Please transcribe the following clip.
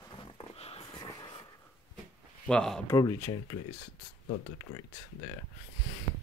Well, I'll probably change place. It's not that great there.